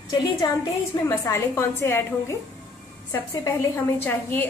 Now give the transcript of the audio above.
चलिए जानते हैं इसमें मसाले कौन से ऐड होंगे। सबसे पहले हमें चाहिए